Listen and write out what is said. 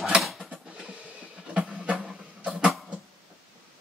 はい。